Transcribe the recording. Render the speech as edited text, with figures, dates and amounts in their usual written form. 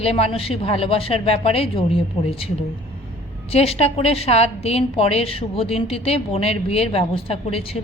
মানুষই ভালোবাসার ব্যাপারে জড়িয়ে পড়েছিল। চেষ্টা করে 7 দিন পরের শুভ দিনটিতে বোনের বিয়ের ব্যবস্থা করেছিল।